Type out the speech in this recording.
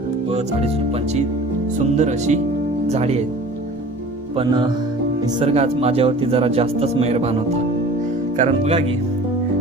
व झाडीझुडपांची सुंदर अशी झाडी आहेत. पण निसर्ग आज माझ्यावरती जरा जास्तच मेहरबान होता, कारण बघा की.